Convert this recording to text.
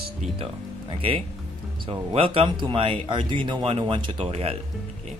Dito. Okay? So, welcome to my Arduino 101 tutorial. Okay?